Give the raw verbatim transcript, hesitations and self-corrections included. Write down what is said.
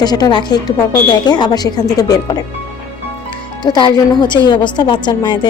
সেটা রাখে একটু পরপর ব্যাগে, আবার সেখান থেকে বের করে। তো তার জন্য হচ্ছে এই অবস্থা বাচ্চার মায়েদের।